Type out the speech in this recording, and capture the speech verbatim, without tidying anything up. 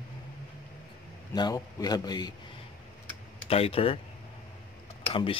Now we have a tighter ambi.